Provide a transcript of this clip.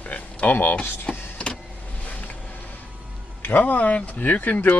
Almost. Come on, you can do